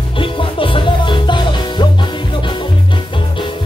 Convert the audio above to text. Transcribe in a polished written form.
Y cuando se levantaron los malignos que comían carne.